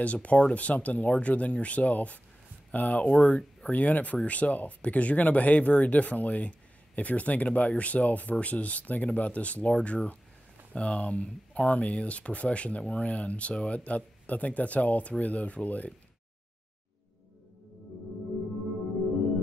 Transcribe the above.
As a part of something larger than yourself, or are you in it for yourself? Because you're going to behave very differently if you're thinking about yourself versus thinking about this larger army, this profession that we're in. So I think that's how all three of those relate.